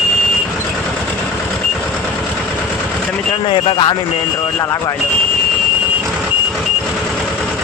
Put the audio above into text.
तर मित्रांनो, हे बघा, आम्ही मेन रोडला लागू आलो.